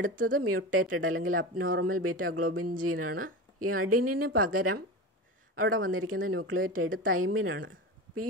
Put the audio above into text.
അടുത്തത് മ്യൂട്ടേറ്റഡ് അല്ലെങ്കിൽ abnormal beta globin ജീനാണ്. ഈ അഡിനിന് പകരം അവിടെ വന്നിരിക്കുന്ന ന്യൂക്ലിയോടൈഡ് തൈമിനാണ്. അപ്പോൾ ഈ